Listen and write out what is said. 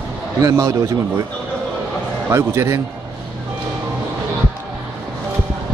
點解你踎喺度，小妹妹？話俾姑姐聽。